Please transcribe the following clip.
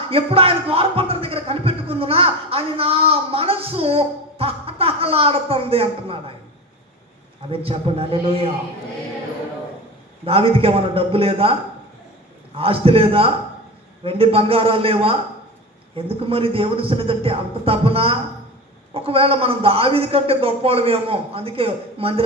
ఎప్పుడు ఆయన ద్వారబంధం దగ్గర కనిపెట్టుకుందునా అని నా మనస్సు తహతహలాడుతుంది అంటున్నాడు ఆయన. అదే చెప్పండి, హల్లెలూయా. దావీదుకి ఏమైనా డబ్బు లేదా? ఆస్తి లేదా? వెండి బంగారాలు లేవా? ఎందుకు మరి దేవుని సన్నిధి అంటే అంత తపన? ఒకవేళ మనం దావీదు కంటే గొప్పవాళ్ళమేమో, అందుకే మందిర.